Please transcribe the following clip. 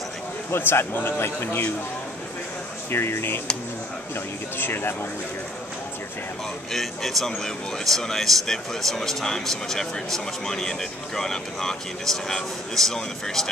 I think. What's that moment like when you hear your name and you get to share that moment with your family? Oh, it's unbelievable. It's so nice. They've put so much time, so much effort, so much money into growing up in hockey, and just to have, this is only the first step.